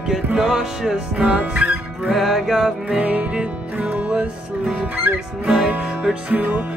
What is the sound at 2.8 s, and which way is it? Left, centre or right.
Music, right.